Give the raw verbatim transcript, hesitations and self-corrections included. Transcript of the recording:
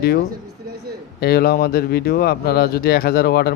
Video, এই হলো আমাদের ভিডিও। আপনারা যদি এক হাজার ওয়াটের।